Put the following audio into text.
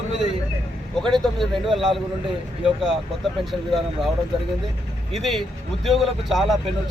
1/9/2004 నుండి ఈ యొక్క కొత్త పెన్షన్ విధానం రావడం జరిగింది. ఇది ఉద్యోగులకు చాలా పెను.